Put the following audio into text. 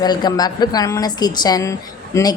Welcome back to Kanmani's kitchen. இன்னைக்கு